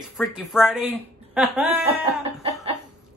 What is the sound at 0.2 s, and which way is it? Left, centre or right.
Speech, centre.